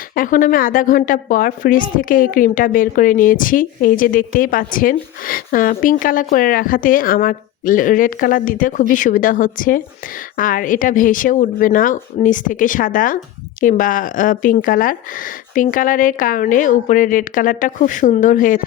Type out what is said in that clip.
এখন আমি আধা ঘন্টা পর ফ্রিজ থেকে এই ক্রিমটা বের করে নিয়েছি। এই যে দেখতেই পাচ্ছেন, পিঙ্ক কালার করে রাখাতে আমার রেড কালার দিতে খুবই সুবিধা হচ্ছে। আর এটা ভেসে উঠবে না নিচ থেকে সাদা কিংবা pink colour. Pink কালারের কারণে উপরে রেড কালারটা খুব সুন্দর হয়ে।